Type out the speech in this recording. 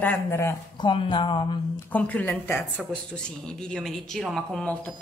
Prendere con più lentezza, questo sì, i video me li giro ma con molta